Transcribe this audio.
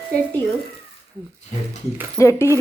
ജെട്ടിയോ? Jetty.